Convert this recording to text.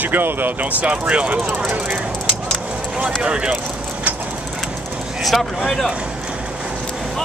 You go though, don't stop reeling. There we go. Stop reeling. Right up.